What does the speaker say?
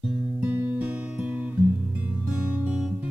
(no speech)